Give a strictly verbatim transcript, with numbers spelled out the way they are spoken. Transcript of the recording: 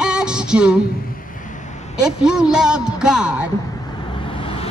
Asked you if you loved God,